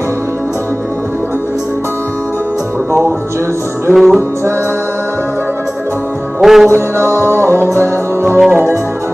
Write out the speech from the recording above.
We're both just doing time, holding all that long.